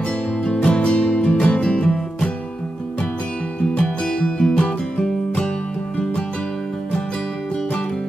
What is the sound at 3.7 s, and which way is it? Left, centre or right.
Music, left.